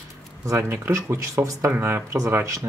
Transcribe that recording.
Задняя крышка у часов стальная, прозрачная.